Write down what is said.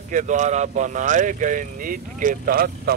के द्वारा बनाए गए नीति के तहत।